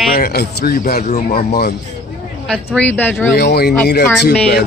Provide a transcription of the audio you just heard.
Rent a 3-bedroom a month. A 3-bedroom We only need a 2-bedroom.